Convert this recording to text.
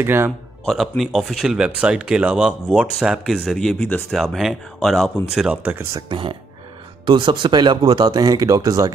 Instagram और अपनी official website के अलावा व्हाट्सएप के ज़रिए भी दस्तयाब हैं और आप उनसे राब्ता कर सकते हैं। तो सबसे पहले आपको बताते हैं कि डॉक्टर ज़ाकिर।